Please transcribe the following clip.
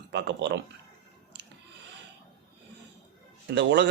பார்க்க போகிறோம். இந்த உலக